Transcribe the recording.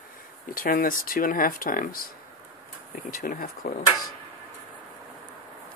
You turn this 2.5 times, making 2.5 coils.